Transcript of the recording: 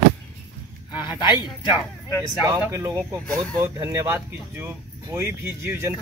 हाँ हटाइए, जाओ। इस गांव के लोगों को बहुत बहुत धन्यवाद कि जो कोई भी जीव जंतु।